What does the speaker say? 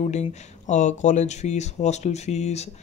College fees, hostel fees.